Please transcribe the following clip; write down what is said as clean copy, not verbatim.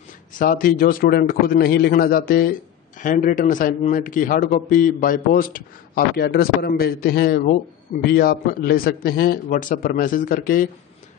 साथ ही जो स्टूडेंट खुद नहीं लिखना चाहते, hand written assignment की hard copy by post आपके एड्रेस पर हम भेजते हैं, वो भी आप ले सकते हैं व्हाट्सएप पर मैसेज करके।